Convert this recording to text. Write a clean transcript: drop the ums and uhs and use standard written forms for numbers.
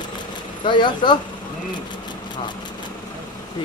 Sir, yes sir. हाँ।